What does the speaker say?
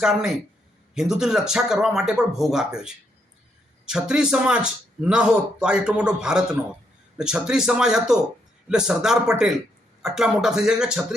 નહીં, હિન્દુત્વની રક્ષા કરવા માટે પણ ભોગ આપ્યો છે. ક્ષત્રિય સમાજ ન હોત તો આ એટલો મોટો ભારત ન હોત. એટલે ક્ષત્રિય સમાજ હતો એટલે સરદાર પટેલ આટલા મોટા થઈ જાય કે ક્ષત્રિય.